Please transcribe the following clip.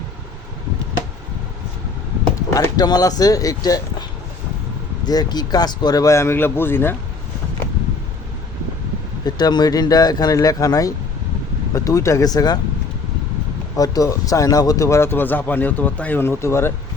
আরেকটা মাল আছে, একটা যে কি কাজ করে ভাই আমি এগুলো বুঝি না। এটা মেড ইনটা এখানে লেখা নাই, হয়তো ওইটা গেছে গা, হয়তো চায়না হতে পারে অথবা জাপানি অথবা তাইওয়ান হতে পারে।